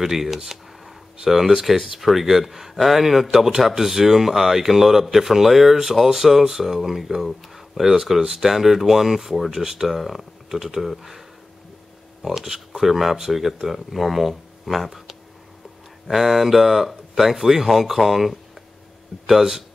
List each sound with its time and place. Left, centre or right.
0.0 s speech: centre
0.5 s a sound: centre
1.6 s speech: centre
9.8 s speech: centre
12.4 s speech: centre